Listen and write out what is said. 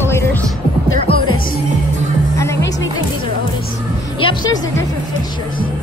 Escalators. They're Otis. And it makes me think these are Otis. Yeah, upstairs they're different fixtures.